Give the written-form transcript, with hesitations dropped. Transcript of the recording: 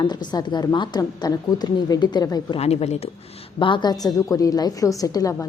ప్రసాద్ గారు మాత్రం తన కూతురిని వెండితెర వైపు రానివ్వలేదు. బాగా చదువుకొని లైఫ్లో సెటిల్ అవ్వాలి.